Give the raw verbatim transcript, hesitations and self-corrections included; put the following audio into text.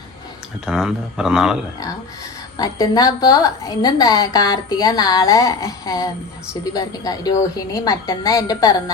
മറ്റന്നാ എന്താ, പിറന്നാളല്ലേ? ആ, മറ്റന്നാ. അപ്പോൾ ഇന്ന് ന- കാർത്തിക, നാളെ ഏം, അശ്വതി പറഞ്ഞു, രോഹിണി, മറ്റന്നാ എന്റെ പിറന്നാൾ.